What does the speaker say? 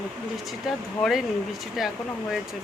বৃষ্টিটা ধরেনি, বৃষ্টিটা এখনও হয়েছে।